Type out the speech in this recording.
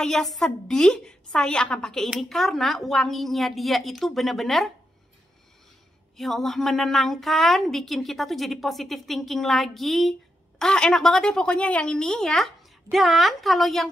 Saya sedih, saya akan pakai ini karena wanginya dia itu bener-bener, ya Allah, menenangkan, bikin kita tuh jadi positive thinking lagi. Ah, enak banget ya pokoknya yang ini ya. Dan kalau yang